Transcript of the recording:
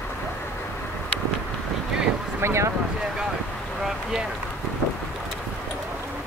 Amanhã. Yeah.